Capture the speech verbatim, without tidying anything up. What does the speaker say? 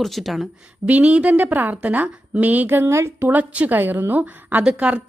കുറിച്ചിട്ടാണ്. വിനീതന്റെ പ്രാർത്ഥന മേഘങ്ങൾ തുളച്ചു കയറുന്നു, അത് കർത്താ.